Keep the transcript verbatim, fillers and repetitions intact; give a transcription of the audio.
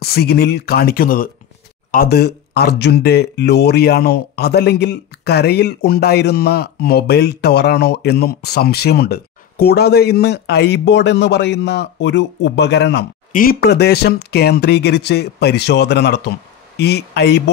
Signal കാണിക്കുന്നത്. അത് അർജുന്റെ ലോറിയാണോ അതല്ലെങ്കിൽ കരയിൽ ഉണ്ടായിരുന്ന മൊബൈൽ ടവറാണോ എന്നും സംശയമുണ്ട്. കൂടാതെ ഇന്ന് ഐബോഡ് എന്ന് പറയുന്ന ഒരു ഉപകരണം ഈ പ്രദേശം കേന്ദ്രീകരിച്ച് പരിശോധന നടത്തും. ഈ ഐബോ